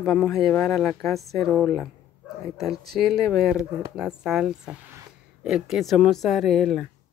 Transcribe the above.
Vamos a llevar a la cacerola. Ahí está el chile verde, la salsa, el queso mozzarella.